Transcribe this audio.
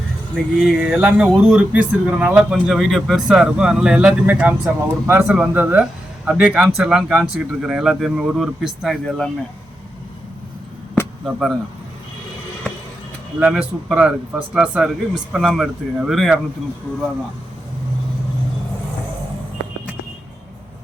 இன்னைக்கு எல்லாமே ஒரு ஒரு பீஸ் இருக்கிறனால கொஞ்சம் வீடியோ பெருசாக இருக்கும். அதனால் எல்லாத்தையுமே காமிச்சிடலாம். ஒரு பார்சல் வந்ததை அப்படியே காமிச்சிடலான்னு காமிச்சிக்கிட்டு இருக்கிறேன். எல்லாத்தையுமே ஒரு ஒரு பீஸ் தான் இது எல்லாமே. இதை பாருங்கள், எல்லாமே சூப்பராக இருக்குது, ஃபஸ்ட் கிளாஸாக இருக்குது. மிஸ் பண்ணாமல் எடுத்துக்கோங்க. வெறும் 230 ரூபா தான்.